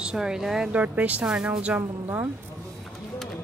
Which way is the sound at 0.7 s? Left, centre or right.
Right.